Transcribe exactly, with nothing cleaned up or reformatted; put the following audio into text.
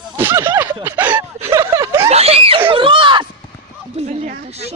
Бля.